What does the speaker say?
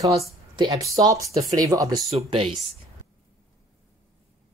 Because they absorb the flavor of the soup base.